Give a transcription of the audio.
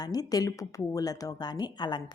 కానీ తెలుపు పువ్వులతో కానీ.